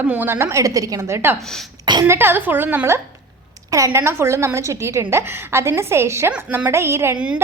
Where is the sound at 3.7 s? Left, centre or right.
Right.